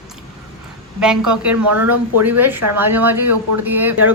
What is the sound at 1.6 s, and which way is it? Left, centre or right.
Speech, right.